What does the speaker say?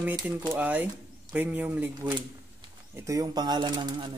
Gamitin ko ay Premium Liquid. Ito yung pangalan ng ano.